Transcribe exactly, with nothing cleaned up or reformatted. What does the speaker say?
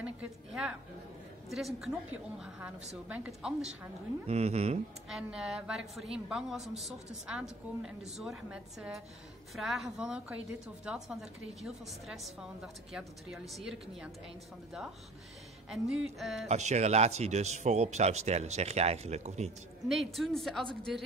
Ik het, ja, er is een knopje omgegaan of zo. Ben ik het anders gaan doen. Mhm. En uh, waar ik voorheen bang was om 's ochtends aan te komen en de zorg met uh, vragen van, oh, kan je dit of dat? Want daar kreeg ik heel veel stress van. Dacht ik, ja, dat realiseer ik niet aan het eind van de dag. En nu... Uh, Als je relatie dus voorop zou stellen, zeg je eigenlijk, of niet? Nee, toen als ik de